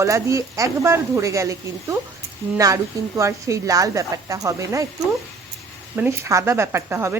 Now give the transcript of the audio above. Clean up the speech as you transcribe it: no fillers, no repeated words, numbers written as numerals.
তলা দিয়ে একবার ধরে গেলে কিন্তু নাড়ু কিন্তু আর সেই লাল ব্যাপারটা হবে না, একটু মানে সাদা ব্যাপারটা হবে।